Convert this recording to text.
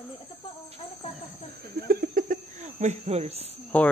Ito pa, oh. Ay, nagpapasyal sila. May horse.